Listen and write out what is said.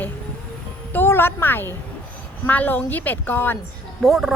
ตู้รถใหม่ มาลง 21 ก้อน บูธ